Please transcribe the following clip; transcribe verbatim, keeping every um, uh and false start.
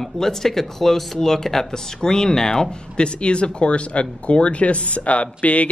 Let's take a close look at the screen now. This is, of course, a gorgeous, uh, big